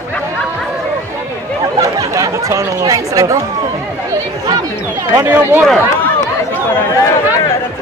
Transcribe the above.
Down the tunnel. Thanks, Raghu. Running on water.